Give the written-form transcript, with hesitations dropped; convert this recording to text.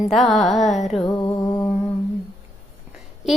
ದಾರೋ.